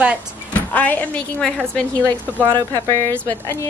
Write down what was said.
But I am making my husband, he likes poblano peppers with onion.